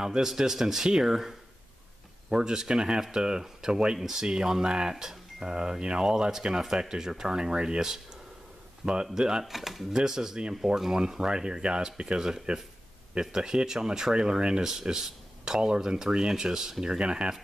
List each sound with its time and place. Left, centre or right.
0.0 s speech: centre
2.3 s speech: centre
9.9 s speech: centre
12.2 s speech: centre